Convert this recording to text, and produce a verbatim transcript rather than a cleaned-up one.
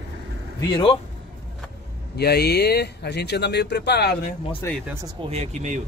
Virou. E aí a gente anda meio preparado, né? Mostra aí, tem essas correias aqui meio